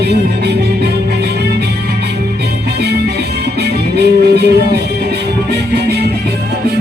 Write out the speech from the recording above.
హల్లెలూయా.